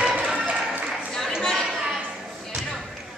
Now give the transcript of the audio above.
Down and ready. Hand it over.